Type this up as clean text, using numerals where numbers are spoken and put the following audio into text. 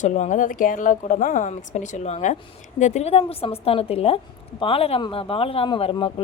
சொல்லுவாங்க. அதாவது கேரளா கூட தான் மிக்ஸ் பண்ணி சொல்லுவாங்க. இந்த திருவிதாங்கூர் சமஸ்தானத்தில் பாலராமவர்மா.